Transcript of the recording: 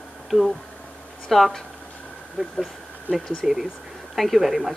To start with this lecture series. Thank you very much.